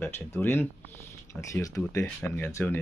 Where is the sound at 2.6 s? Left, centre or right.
Left.